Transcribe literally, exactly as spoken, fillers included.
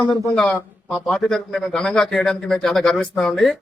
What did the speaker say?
సందర్భంగా మా పార్టీ తరఫున మేము ఘనంగా చేయడానికి మేము చాలా గర్విస్తున్నామండి.